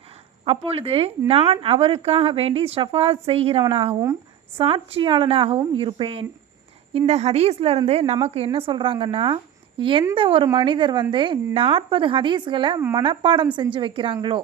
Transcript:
அப்பொழுது நான் அவருக்காக வேண்டி ஷஃபாத் செய்கிறவனாகவும் சாட்சியாளனாகவும் இருப்பேன். இந்த ஹதீஸ்லேருந்து நமக்கு என்ன சொல்கிறாங்கன்னா, எந்த ஒரு மனிதர் 40 ஹதீஸ்களை மனப்பாடம் செஞ்சு வைக்கிறாங்களோ.